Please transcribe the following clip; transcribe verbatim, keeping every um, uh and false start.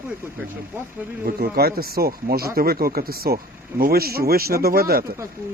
Викликати, щоб вас провірили. Викликайте СОГ, можете викликати СОГ. Ну ви ж ви ж не Вам доведете. тяжко так.